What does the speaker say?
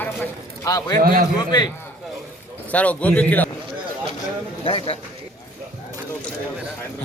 Gopi sir, Gopi kilo.